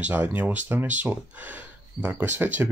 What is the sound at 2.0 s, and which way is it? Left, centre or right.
Speech, right.